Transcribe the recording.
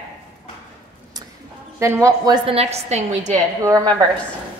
Then what was the next thing we did? Who remembers?